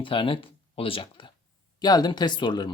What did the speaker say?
İnternet olacaktı. Geldim test sorularıma.